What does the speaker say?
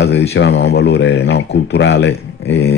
Dicevamo, ha un valore, no, culturale e